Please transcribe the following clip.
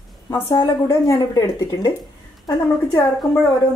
മസാല കൂടെ ഞാനിവിടെ എടുത്തിട്ടുണ്ട്. അത് നമ്മൾക്ക് ചേർക്കുമ്പോൾ ഓരോ